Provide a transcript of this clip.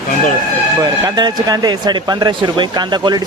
बरं, कांदळाचे कांदे 1550 रुपये. कांदा क्वालिटी.